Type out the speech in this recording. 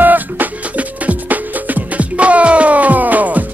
4.